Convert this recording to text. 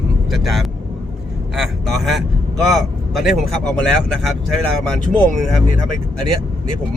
จะจาง อ่ะต่อฮะ ก็ตอนนี้ผมขับออกมาแล้วนะครับ ใช้เวลาประมาณชั่วโมงนึงครับนี่ถ้าไปอันเนี้ยนี่ผม